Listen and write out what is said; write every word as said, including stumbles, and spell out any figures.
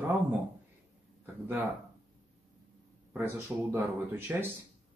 Травму, когда произошел удар в эту часть.